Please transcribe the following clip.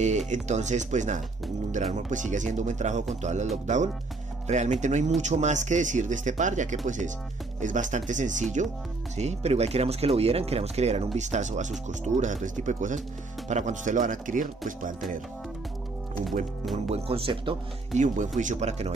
Entonces, pues nada, Under Armour pues sigue haciendo un buen trabajo con todas las lockdown. Realmente no hay mucho más que decir de este par, ya que pues es bastante sencillo, ¿sí? Pero igual queremos que lo vieran, queremos que le dieran un vistazo a sus costuras, a todo este tipo de cosas, para cuando ustedes lo van a adquirir, pues puedan tener un buen concepto y un buen juicio para que no